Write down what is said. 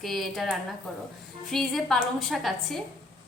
এটা রান্না করো। ফ্রিজে পালং শাক আছে।